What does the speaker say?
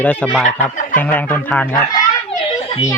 ได้สบายครับแข็งแรงทนทานครับ นี่